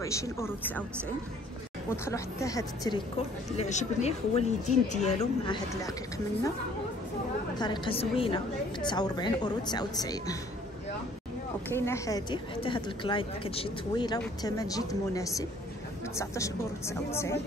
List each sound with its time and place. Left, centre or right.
0.0 s a woman's voice: centre
3.5 s speech: left
5.7 s a woman's voice: centre
7.5 s a woman's voice: centre
11.7 s a woman's voice: centre